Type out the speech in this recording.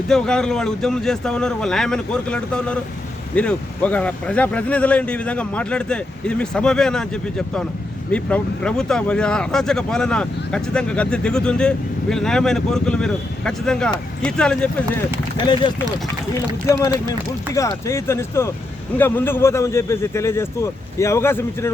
ఉద్యోగకారులు వాళ్ళు ఉద్యమం చేస్తూ ఉన్నారు, వాళ్ళు న్యాయమైన కోరికలు అడుగుతూ ఉన్నారు. మీరు ఒక ప్రజాప్రతినిధులైండి ఈ విధంగా మాట్లాడితే ఇది మీకు సబబేనా అని చెప్పి చెప్తా ఉన్నా. మీ ప్రభుత్వ అరాచక పాలన ఖచ్చితంగా గద్దె దిగుతుంది. వీళ్ళ న్యాయమైన కోరికలు మీరు ఖచ్చితంగా తీర్చాలని చెప్పేసి తెలియజేస్తూ వీళ్ళ ఉద్యమానికి మేము పూర్తిగా చేయూతనిస్తూ ఇంకా ముందుకు పోతామని చెప్పేసి తెలియజేస్తూ ఈ అవకాశం ఇచ్చిన.